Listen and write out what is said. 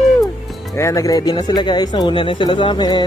Ayan, nag-ready na sila guys. Nauna na sila sa amin.